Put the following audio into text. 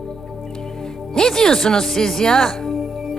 Ne diyorsunuz siz ya?